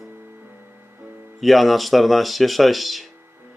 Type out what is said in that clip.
Jana 14:6.